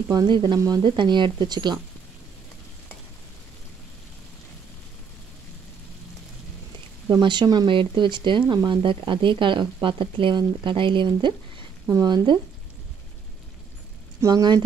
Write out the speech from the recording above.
இப்போ வந்து இதை நம்ம வந்து தனியாக எடுத்து வச்சுக்கலாம். இப்போ மஷ்ரூம் நம்ம எடுத்து வச்சுட்டு நம்ம அந்த அதே பாத்திரத்துலேயே வந்து கடாயிலே வந்து நம்ம வந்து வெங்காயம்.